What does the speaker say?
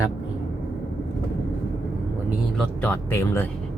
ครับ วันนี้รถจอดเต็มเลย